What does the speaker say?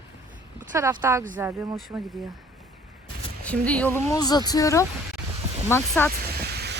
Bu taraf daha güzel. Benim hoşuma gidiyor. Şimdi yolumu uzatıyorum. Maksat.